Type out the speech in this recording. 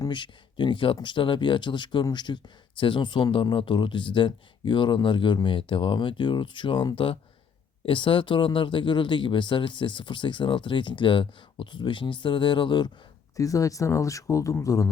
Dün 2.60'larla bir açılış görmüştük. Sezon sonlarına doğru diziden iyi oranlar görmeye devam ediyoruz şu anda. Esaret oranları da görüldüğü gibi Esaret ise 0.86 reytingle 35. sırada yer alıyor. Dizi açısından alışık olduğumuz oranlar.